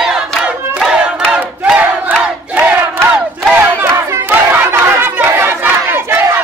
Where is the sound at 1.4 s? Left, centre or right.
Right.